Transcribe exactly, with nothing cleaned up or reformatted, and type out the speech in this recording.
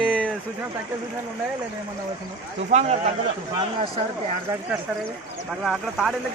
సూచనలు తగ్గే సూచనలు ఉన్నాయా లేదా ఏమన్నా వర్షము? తుఫాన్ తగ్గదు. తుఫాన్ కాదు సార్, ఏడ తగ్గుతుంది సార్ ఇది? అక్కడ అక్కడ తాడు ఎందుకు?